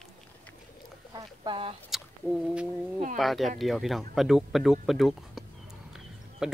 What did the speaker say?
ผักปลา โอ้ ปลาแดดเดียวพี่น้อง ปลาดุก ปลาดุก ปลาดุก ปลา